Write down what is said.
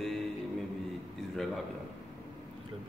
Maybe Israel Abia.